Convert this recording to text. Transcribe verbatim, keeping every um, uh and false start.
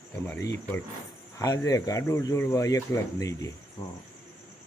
તમારે એ પણ હાજે ગાડું જોડવા એકલા જ નહીં દે. હા.